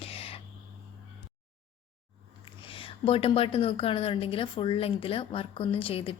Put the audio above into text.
Bottom part നോക്കുകയാണെന്നുണ്ടെങ്കിൽ full ലെങ്തിൽ വർക്കൊന്നും ചെയ്തിട്ടില്ല.